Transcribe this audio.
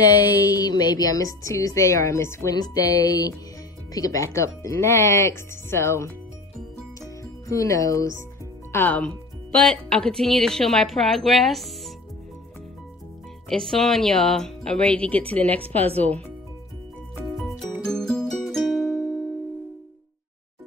Maybe I missed Tuesday or I missed Wednesday. Pick it back up the next. So who knows? But I'll continue to show my progress. It's on, y'all. I'm ready to get to the next puzzle.